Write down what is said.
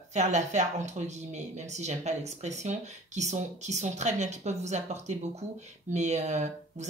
faire l'affaire entre guillemets, même si j'aime pas l'expression, qui sont très bien, qui peuvent vous apporter beaucoup, mais vous